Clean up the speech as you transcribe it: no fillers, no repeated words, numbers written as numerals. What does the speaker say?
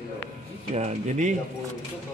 Ya, jadi.